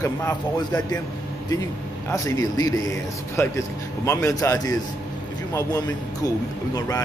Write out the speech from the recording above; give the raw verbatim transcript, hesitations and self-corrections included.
Mouth always goddamn. Then you, I say you need to leave their ass. Like this. But my mentality is, if you my woman, cool. We, we gonna ride.